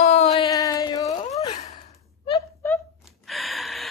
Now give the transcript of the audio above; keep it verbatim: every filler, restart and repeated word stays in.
Ojeju.